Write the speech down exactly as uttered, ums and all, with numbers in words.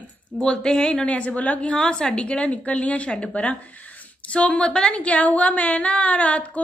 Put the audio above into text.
बोलते हैं, इन्होंने ऐसे बोला कि हाँ ਸਾਡੀ ਕਿਹੜਾ ਨਿਕਲਣੀ ਹੈ, ਛੱਡ ਪਰਾਂ। सो पता नहीं क्या हुआ, मैं ना रात को।